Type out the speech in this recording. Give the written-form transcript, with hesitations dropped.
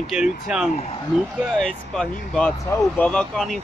Ընկերության լուկը այս պահին բաց է ու բավականին։